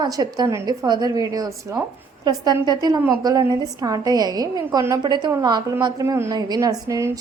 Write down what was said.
చెప్తానండి ఫర్దర్ వీడియోస్లో. ప్రస్తుతానికైతే ఇలా మొగ్గలు అనేది స్టార్ట్ అయ్యాయి. మేము కొన్నప్పుడైతే ఓన్లీ ఆకులు మాత్రమే ఉన్నాయి. ఇవి నర్సరీ నుంచి.